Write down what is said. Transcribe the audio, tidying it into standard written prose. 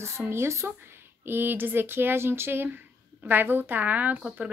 Do sumiço e dizer que a gente vai voltar com a